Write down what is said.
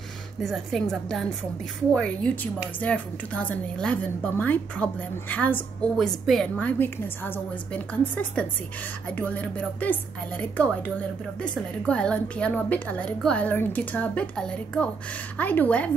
These are things I've done from before YouTube. I was there from 2011, but my problem has always been, my weakness has always been consistency. I do a little bit of this, I let it go. I do a little bit of this, I let it go. I learn piano a bit, I let it go. I learn guitar a bit, I let it go. I do everything.